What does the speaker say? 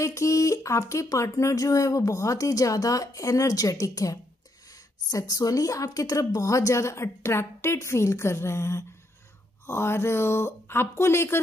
कि आपके पार्टनर जो है वो बहुत ही ज़्यादा एनर्जेटिक है, सेक्सुअली आपकी तरफ बहुत ज़्यादा अट्रैक्टेड फील कर रहे हैं और आपको लेकर।